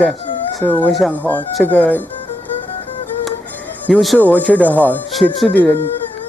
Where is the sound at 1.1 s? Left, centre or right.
Left.